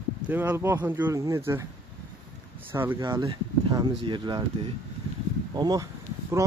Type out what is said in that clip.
Deməli, baxın, görün necə səliqəli, təmiz yerlərdir. Amma buranın